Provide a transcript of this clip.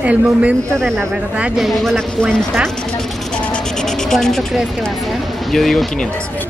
El momento de la verdad, ya llegó la cuenta. ¿Cuánto crees que va a ser? Yo digo 500.